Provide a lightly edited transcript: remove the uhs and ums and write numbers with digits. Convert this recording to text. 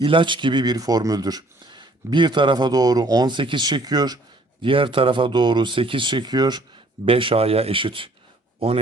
İlaç gibi bir formüldür. Bir tarafa doğru 18 çekiyor. Diğer tarafa doğru 8 çekiyor. 5A'ya eşit.